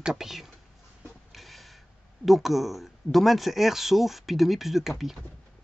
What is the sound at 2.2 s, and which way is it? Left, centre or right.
Speech, centre.